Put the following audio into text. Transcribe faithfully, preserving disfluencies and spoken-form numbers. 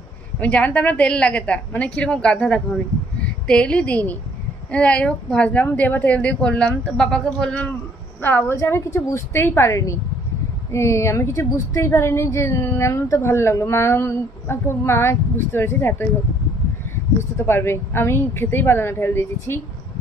আমি জানতাম না তেল লাগে তা, মানে কীরকম গাধা দেখো, আমি তেলই দিইনি। যাই হোক ভাজলাম, দিয়ে আবার তেল দিয়ে করলাম। তো বাবাকে বললাম, বাবা বলছে আমি কিছু বুঝতেই পারিনি, আমি কিছু বুঝতেই পারিনি যে এমন তো ভালো লাগলো। মা মা বুঝতে পেরেছে, যতই হোক বুঝতে তো পারবে। আমি খেতেই পারলাম না, ফেল দিয়েছি, ছি।